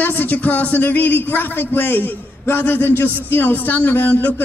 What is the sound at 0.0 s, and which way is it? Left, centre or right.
Speech, left.